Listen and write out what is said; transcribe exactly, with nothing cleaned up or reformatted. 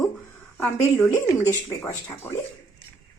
ಬೆಳ್ಳುಳ್ಳಿ ನಿಮ್ಗೆ ಎಷ್ಟು ಬೇಕೋ ಅಷ್ಟು ಹಾಕ್ಕೊಳ್ಳಿ.